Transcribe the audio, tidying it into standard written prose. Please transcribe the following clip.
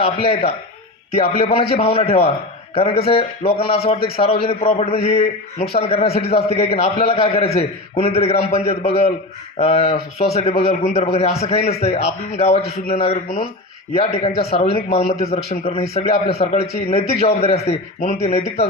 आपल्या येतात ती आपलेपणाची भावना ठेवा. कारण कसं आहे, लोकांना असं वाटतं की सार्वजनिक प्रॉपर्टी म्हणजे हे नुकसान करण्यासाठीच असते काय की आपल्याला काय करायचं आहे, कोणीतरी ग्रामपंचायत बघल, सोसायटी बघल, कोणीतरी बघल, हे असं काही नसतंय. आपण गावाचे सुज्ञ नागरिक म्हणून या ठिकाणच्या सार्वजनिक मालमत्तेचं रक्षण करणं ही सगळी आपल्या सरकारची नैतिक जबाबदारी असते. म्हणून ती नैतिकता.